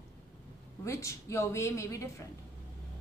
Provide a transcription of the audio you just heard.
Which your way may be different.